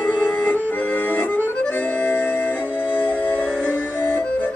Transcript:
(no speech)